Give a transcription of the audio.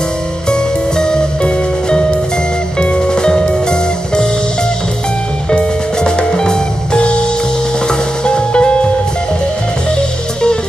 (no speech)